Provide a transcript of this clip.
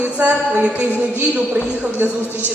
Церкви, який в неділю приїхав для зустрічі.